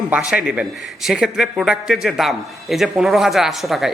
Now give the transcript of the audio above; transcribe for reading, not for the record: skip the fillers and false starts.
বাসায় নেবেন, সেক্ষেত্রে প্রোডাক্টের যে দাম, এই যে 15,800 টাকা।